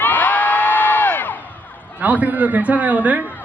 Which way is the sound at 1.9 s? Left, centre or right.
Right.